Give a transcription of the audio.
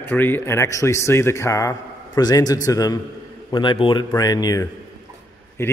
And actually see the car presented to them when they bought it brand new. It